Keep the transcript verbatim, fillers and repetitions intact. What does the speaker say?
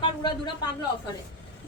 উড়া দুরা পাগলা অফারে।